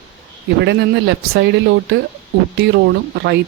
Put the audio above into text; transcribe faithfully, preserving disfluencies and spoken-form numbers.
ഇവിടെ നിന്ന് ലെഫ്റ്റ് സൈഡിലോട്ട് ഊട്ടി റോഡും റൈറ്റ്.